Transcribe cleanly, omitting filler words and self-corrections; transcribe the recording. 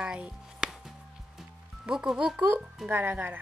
Buku buku, gara gara.